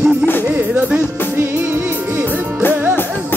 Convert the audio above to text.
Quiero decirte.